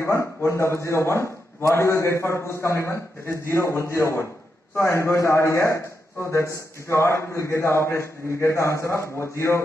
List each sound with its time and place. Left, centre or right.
0.0 s a man's voice: left